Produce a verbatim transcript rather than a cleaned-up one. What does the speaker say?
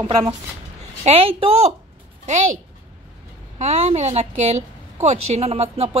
Compramos. ¡Ey, tú! ¡Ey! Ay, miren aquel cochino, nomás no puede.